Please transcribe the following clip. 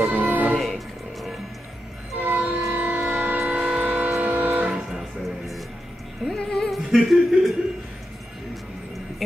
Exactly. That sounds sad.